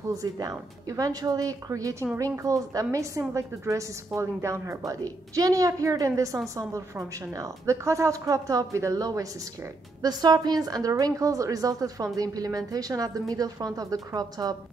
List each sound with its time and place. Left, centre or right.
0.1 s a woman's voice: right